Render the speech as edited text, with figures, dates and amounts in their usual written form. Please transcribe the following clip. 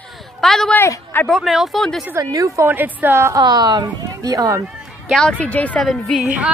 By the way, I broke my old phone. This is a new phone. It's the Galaxy J7V.